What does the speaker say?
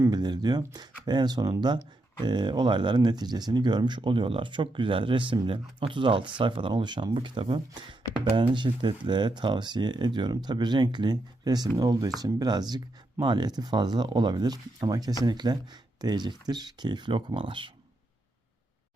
Bilir diyor. Ve en sonunda olayların neticesini görmüş oluyorlar. Çok güzel resimli 36 sayfadan oluşan bu kitabı ben şiddetle tavsiye ediyorum. Tabi renkli resimli olduğu için birazcık maliyeti fazla olabilir ama kesinlikle değecektir. Keyifli okumalar.